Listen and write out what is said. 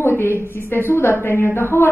Siis te suudate nii-öelda.